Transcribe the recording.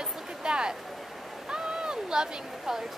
Look at that. Ah, loving the color.